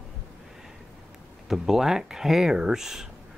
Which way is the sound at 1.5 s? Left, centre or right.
Centre.